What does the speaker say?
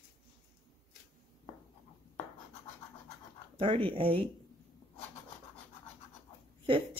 38, 15.